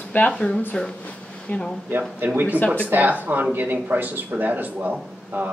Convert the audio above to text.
Bathrooms or, you know. Yep, and we can put Receptacles. staff on getting prices for that as well.